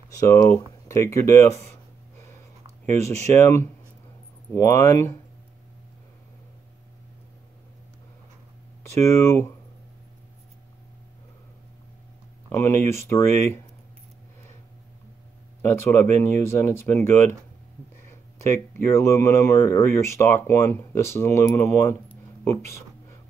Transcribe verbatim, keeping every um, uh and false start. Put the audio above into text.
So take your diff. Here's a shim. One, two, I'm gonna use three. That's what I've been using. It's been good. Take your aluminum or, or your stock one. This is an aluminum one. Oops.